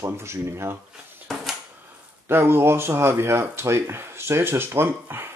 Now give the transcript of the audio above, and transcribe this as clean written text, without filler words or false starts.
Strømforsyning her. Derudover så har vi her tre SATA strøm.